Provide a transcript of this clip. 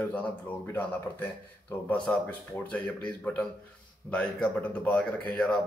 रोज़ाना व्लॉग भी डालना पड़ते हैं, तो बस आपकी सपोर्ट चाहिए। Please button like का बटन दबा के रखें यार। आप।